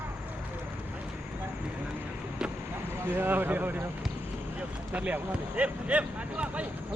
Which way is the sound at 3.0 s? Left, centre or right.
Right.